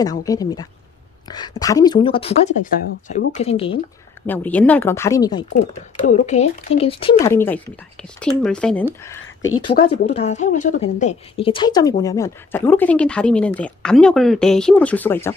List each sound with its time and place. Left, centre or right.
0.0 s speech: centre
4.3 s speech: centre
9.2 s a sound: left
9.6 s a woman's voice: centre